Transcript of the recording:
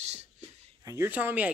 And you're telling me I